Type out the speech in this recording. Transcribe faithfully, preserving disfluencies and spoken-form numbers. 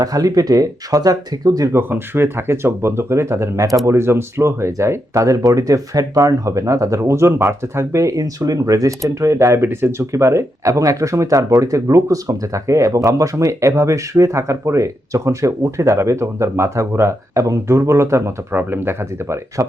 খালি পেটে সজাগ থেকেও দীর্ঘক্ষণ শুয়ে থাকে চোখ বন্ধ করে, তাদের মেটাবলিজম স্লো হয়ে যায়, তাদের বডিতে ফ্যাট বার্ন হবে না, তাদের ওজন বাড়তে থাকবে, ইনসুলিন রেজিস্ট্যান্ট হয়ে ডায়াবেটিসের ঝুঁকি বাড়ে এবং একটা সময় তার বডিতে গ্লুকোজ কমতে থাকে এবং লম্বা সময় এভাবে শুয়ে থাকার পরে যখন সে উঠে দাঁড়াবে তখন তার মাথা ঘোরা এবং দুর্বলতার মতো প্রবলেম দেখা দিতে পারে। সব।